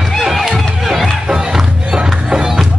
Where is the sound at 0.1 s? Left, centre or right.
Centre.